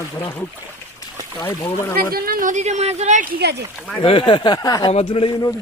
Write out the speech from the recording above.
ধরা হোক, তাই ভগবান আমার জন্য নদীতে মাছ ধরা ঠিক আছে। আমার জন্য এই নদী।